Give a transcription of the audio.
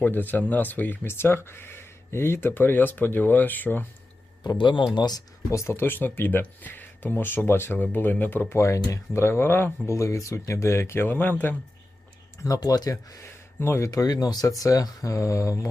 Знаходяться на своїх місцях. І тепер я сподіваюся, що проблема у нас остаточно піде. Тому що, бачили, були не пропаяні драйвера, були відсутні деякі елементи на платі. Ну, відповідно, все це.